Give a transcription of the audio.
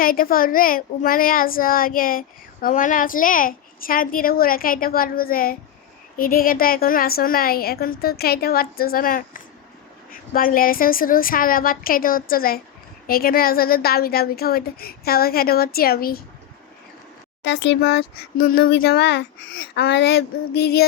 খাইতে পারবে। ওমানে আসো আগে, ওমানে আসলে শান্তিরে পুরো খাইতে পারবো যে। এদিকে তো এখন আসো নাই, এখন তো খাইতে পারতেছ না। বাংলাদেশে শুধু সাদা ভাত খাইতে হচ্ছে না, এখানে আসলে দামি দামি খাবার খাবার খাইতে পারছি আমি। তাসলিমার নুনু বিনামা আমাদের ভিডিও।